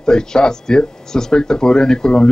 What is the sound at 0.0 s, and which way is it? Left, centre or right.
Speech, centre.